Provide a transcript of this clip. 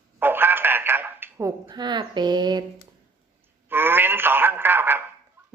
658ครับ 658 มิ้น259ครับ